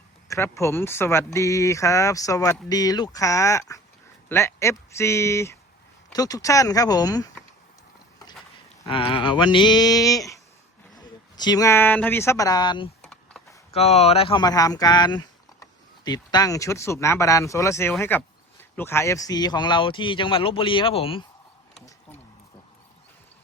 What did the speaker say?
ครับผมสวัสดีครับ สวัสดีลูกค้า และ FC ทุกทุกท่านครับผม วันนี้ ทีมงานทวีทรัพย์บาดาล ก็ได้เข้ามาทำการ ติดตั้งชุดสูบน้ำบาดาลโซลาร์เซลล์ให้กับ ลูกค้า FC ของเราที่จังหวัดลพบุรีครับผม